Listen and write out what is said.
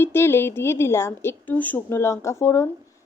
তেলেই দিয়ে দিলাম একটু শুকনো লঙ্কা ফোড়ন।